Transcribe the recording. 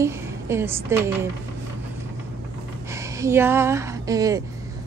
Ya.